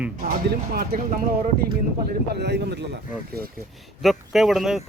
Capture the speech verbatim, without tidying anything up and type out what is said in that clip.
അതിലും മാറ്റങ്ങൾ നമ്മൾ ഓരോ ടീമിൽ നിന്നും പലരും പലതായി വന്നിട്ടുള്ളതാണ്. ഓക്കെ ഓക്കെ ഇതൊക്കെ ഇവിടുന്ന്.